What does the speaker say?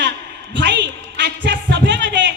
भाई, आजच्या सभेमध्ये.